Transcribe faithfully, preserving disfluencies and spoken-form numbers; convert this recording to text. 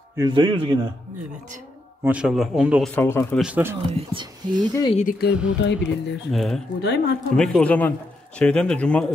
Yüzde yüz yine. Evet. Maşallah on dokuz tavuk arkadaşlar. Evet. İyi de yedikleri buğdayı bilirler. Ee, Buğday mı arpa mı? Demek ki o zaman şeyden de cuma.